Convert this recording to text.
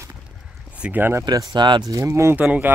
Cigano apressado, sempre montando um carro.